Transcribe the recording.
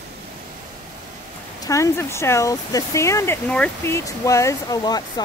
Tons of shells. The sand at North Beach was a lot softer.